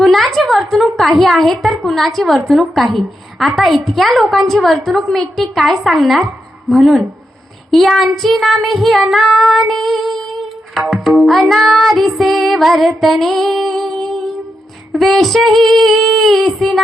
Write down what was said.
कुणाची वर्तणूक काही आहे तर कुणाची वर्तणूक काही. आता इतक्या लोकांची वर्तणूक मी एकटी काय सांगणार? म्हणून यांची नामे ही अनाने अनारिसे वर्तने वेशही.